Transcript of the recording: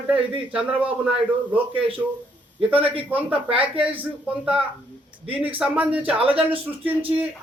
అంటే ఇది చంద్రబాబు నాయుడు, లోకేష్ ఇతనికి కొంత ప్యాకేజ్, కొంత దీనికి సంబంధించి అలజడిని సృష్టించి.